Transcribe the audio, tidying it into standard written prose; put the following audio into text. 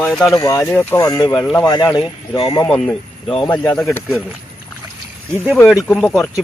ഇതാണ് വാലൊക്കെ വന്ന് വെള്ള വാലാണ്, രോമം വന്ന് രോമല്ലാതെ കിടക്കുകയായിരുന്നു. ഇത് മേടിക്കുമ്പോൾ കുറച്ച്.